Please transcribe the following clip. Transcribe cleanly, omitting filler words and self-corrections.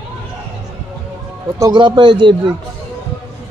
Photographer J. Briggs.